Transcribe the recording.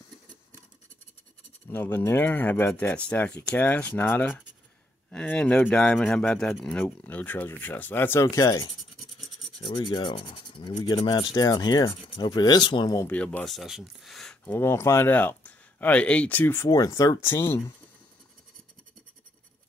Nothing there. How about that stack of cash? Nada. And no diamond. How about that? Nope. No treasure chest. That's okay. Here we go. Maybe we get a match down here. Hopefully this one won't be a bust session. We're going to find out. All right, 8, 2, 4, and 13.